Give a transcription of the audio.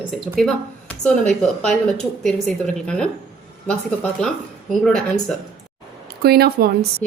Message, ஓகேவா? So நம்ம இப்போ பைல் நம்பர் 2 தேர்வு செய்தவர்களுக்கான வாசிப்பை பார்க்கலாம். உங்களோட answer Queen of Wands.